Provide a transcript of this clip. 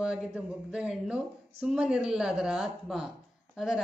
ಆಗಿದ್ದ ಮುಗ್ಧ ಹೆಣ್ಣು ಸುಮ್ಮನಿರಲಿಲ್ಲ. ಅದರ ಆತ್ಮ, ಅದರ.